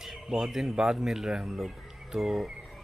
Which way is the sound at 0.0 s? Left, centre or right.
Centre.